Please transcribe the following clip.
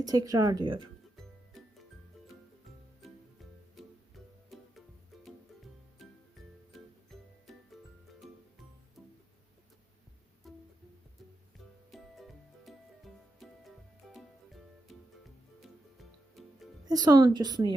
Tekrarlıyorum. Ve sonuncusunu.